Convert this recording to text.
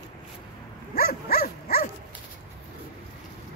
(no speech)